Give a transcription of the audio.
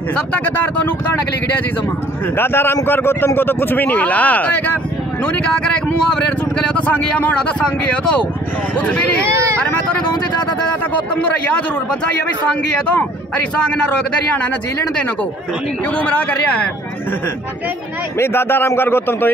सब तक गद्दार तो अनूप धानक लिख दिया जी जमा। दादा रामकुमार गौतम को तो कुछ भी नहीं मिला। नूनी कहा करे एक मुंह आवरेर चुटकले तो सांगिया में होना तो सांगी है तो कुछ भी नहीं। अरे मैं तो नहीं कहूँ ज्यादा ज्यादा गौतम तो रैया जरूर बचाइए भाई सांगी है तो। अरे सांग ना रोक दे हरियाणा ना जी लेने देने को क्यों गुमराह कर रहा है। नहीं दादा रामकुमार गौतम तो।